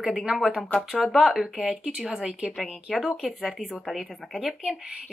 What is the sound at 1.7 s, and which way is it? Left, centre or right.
Speech, centre.